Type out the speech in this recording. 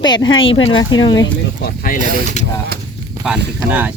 8 ไฮ่เพิ่นว่าพี่น้องเอ้ย ปลอดภัยแล้วเด้ แล้วก็ป่านเป็นคณะ